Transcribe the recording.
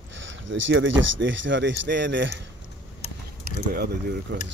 You see how they stand there. Look at the other dude across the